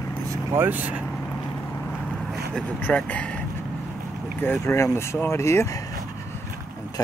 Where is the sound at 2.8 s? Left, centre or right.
Centre.